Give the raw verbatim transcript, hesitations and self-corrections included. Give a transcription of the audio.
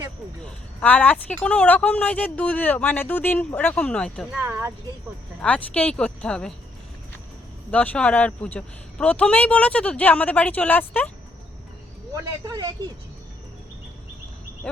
পুজো। আর আজকে কোনো ওরকম নয় যে দু মানে দুদিন ওরকম নয় তো? না, আজকেই করতে হবে। আজকেই করতে হবে দশহরার পুজো। প্রথমেই বলেছো তো যে আমাদের বাড়ি চলে আসতে? বলে তো রেখেছি।